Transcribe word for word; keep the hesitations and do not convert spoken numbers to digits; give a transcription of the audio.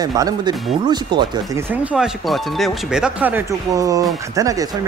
많은 분들이 모르실 것 같아요. 되게 생소하실 것 같은데 혹시 메다카를 조금 간단하게 설명.